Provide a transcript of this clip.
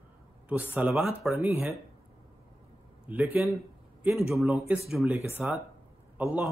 तो सलवात पढ़नी है, लेकिन इन जुमलों, इस जुमले के साथ। अल्लाह।